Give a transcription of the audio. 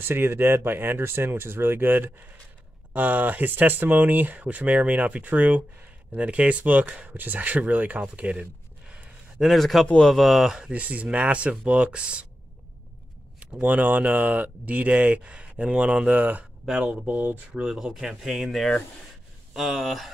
City of the Dead by Anderson, which is really good. His Testimony, which may or may not be true, and then a casebook, which is actually really complicated. Then there's a couple of these massive books, one on D-Day and one on the Battle of the Bulge, really the whole campaign there.